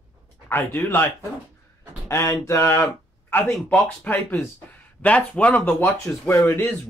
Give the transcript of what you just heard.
I do like them. And I think Boxpapers, that's one of the watches where it is